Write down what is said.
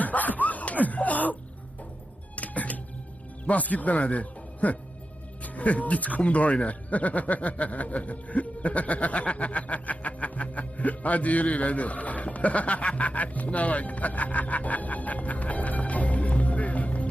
Bas git lan hadi. Git kumda oyna. Hadi yürüyün hadi. Şuna bak.